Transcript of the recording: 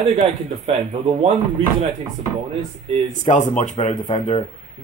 Neither guy can defend, but the one reason I think Sabonis is... Skal's a much better defender.